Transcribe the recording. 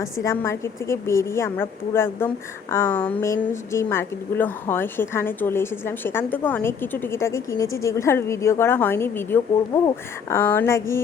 Shriram market থেকে বেরিয়ে আমরা পুরো একদম মেন যেই মার্কেটগুলো হয় সেখানে চলে এসেছিলাম। সেখান থেকেও অনেক কিছু টুকিটাকি কিনেছি, যেগুলো আর ভিডিও করা হয়নি। ভিডিও করবো নাকি।